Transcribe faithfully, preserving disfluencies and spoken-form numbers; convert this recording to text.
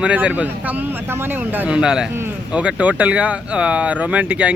తమనే సరిపోతుంది. తమ్- తమనే ఉండాలి. ఉండాలి. ఉమ్. ఒక టోటల్గా రొమాంటిక్.